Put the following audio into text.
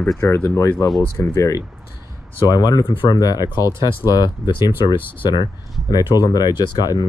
Temperature, the noise levels can vary. So I wanted to confirm that. I called Tesla, the same service center, and I told them that I just gotten